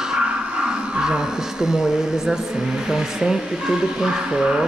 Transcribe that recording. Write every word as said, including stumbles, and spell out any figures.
Já acostumou eles assim. Então sempre tudo com foto.